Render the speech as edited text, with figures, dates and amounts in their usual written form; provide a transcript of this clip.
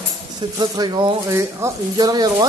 C'est très très grand. Et ah, une galerie à droite.